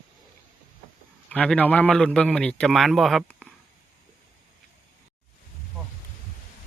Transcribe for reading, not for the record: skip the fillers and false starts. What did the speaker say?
มาพี่น้องมาลุ้นเบิ้งมื้อนี้จะหมานบ่ครับ